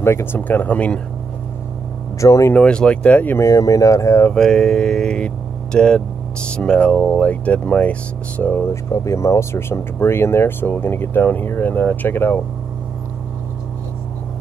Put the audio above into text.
Making some kind of humming, droning noise like that, you may or may not have a dead smell, like dead mice. So there's probably a mouse or some debris in there, so we're going to get down here and check it out.